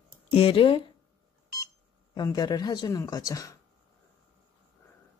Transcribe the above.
얘를 연결을 해주는 거죠.